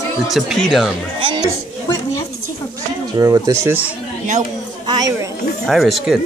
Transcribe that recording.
The tapetum. And wait, we have to take our Do you remember what this is? Nope. Iris. Iris, good.